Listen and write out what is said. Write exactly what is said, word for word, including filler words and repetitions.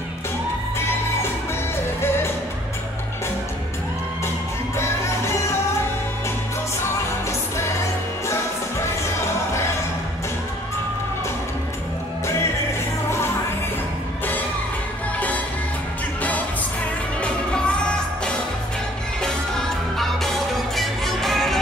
Feeling bad. You better get up, 'cause I understand. Just raise your hand. Baby, here I am. You know I'm standing by. I wanna give you my love.